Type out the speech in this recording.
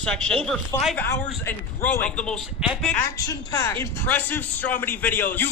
Section. Over 5 hours and growing of the most epic, action-packed, impressive Stromedy videos you've